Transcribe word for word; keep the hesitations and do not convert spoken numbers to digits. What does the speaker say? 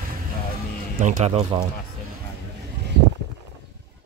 Na entrada oval.